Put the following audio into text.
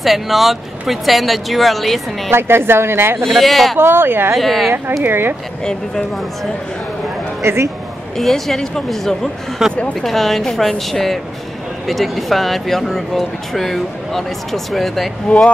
And not pretend that you are listening. Like they're zoning out, looking at the football. Yeah, I hear you. I hear you. Be romantic. Is he? He is, yeah, he's probably his double. Be kind, friendship, be dignified, be honourable, be true, honest, trustworthy. Whoa.